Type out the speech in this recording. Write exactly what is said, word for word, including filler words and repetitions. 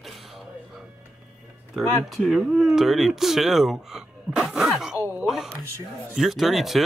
thirty-two. thirty-two? That's old. You're thirty-two?